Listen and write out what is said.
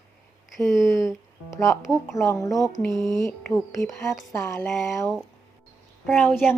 คือเพราะผู้ครองโลกนี้ถูกพิพากษาแล้ว เรายัง